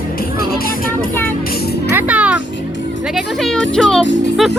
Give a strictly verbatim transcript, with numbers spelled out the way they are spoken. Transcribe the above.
Eto, lagay ko sa YouTube.